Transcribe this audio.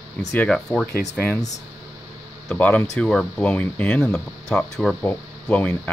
You can see I got four case fans. The bottom two are blowing in and the top two are blowing